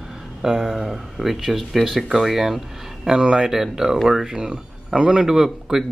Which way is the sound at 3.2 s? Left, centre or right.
Centre.